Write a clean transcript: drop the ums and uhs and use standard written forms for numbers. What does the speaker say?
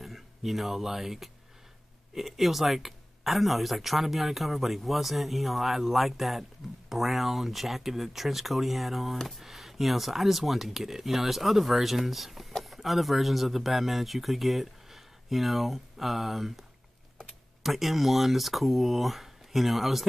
You know, like, it was like, I don't know, he was like trying to be undercover, but he wasn't. You know, I like that brown jacket, the trench coat he had on. You know, so I just wanted to get it. You know, there's other versions of the Batman that you could get. You know, like M1 is cool. You know, I was